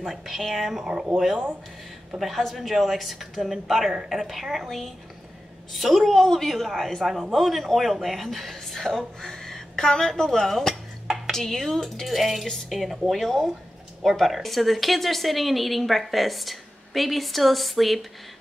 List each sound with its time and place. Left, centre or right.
0.3 s speech: centre
0.8 s speech: centre
2.1 s a woman's voice: centre
10.7 s dishes: centre
11.3 s speech: centre